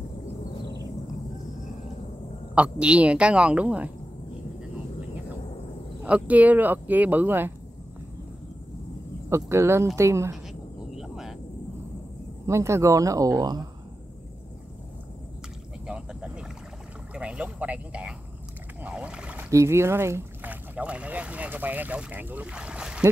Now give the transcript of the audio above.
Ật gì cá ngon đúng rồi. Ật chia bự mà. Ật lên tim. Mấy cá gô nó ùa. Để cho tỉnh tỉnh đi. Chỗ này lúng qua đây cũng cạn. Ngộ. Review nó đi. Chỗ này nó ngay cái be cái chỗ cạn của lúng.